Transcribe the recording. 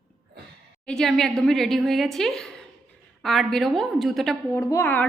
এই যে আমি একদমই রেডি হয়ে গেছি, আর বেরোবো, জুতোটা পরবো আর।